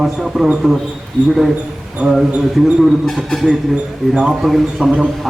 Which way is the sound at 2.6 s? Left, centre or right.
Centre.